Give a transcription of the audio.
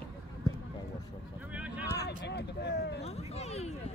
That was so funny. Why?